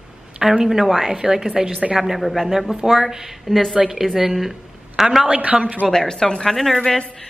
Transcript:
I don't even know why. I feel like because I just like have never been there before, and this like isn't, I'm not like comfortable there, so I'm kind of nervous.